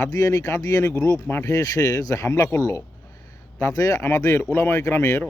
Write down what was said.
Qadiani group মাঠে এসে যে হামলা করলো, তাতে আমাদের ওলামায়ে কেরামের।